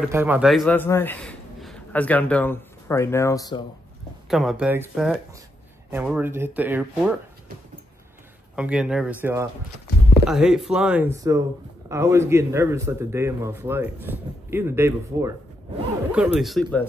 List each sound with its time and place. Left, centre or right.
0.0 s a man's voice: centre
4.3 s speech: centre
8.5 s speech: centre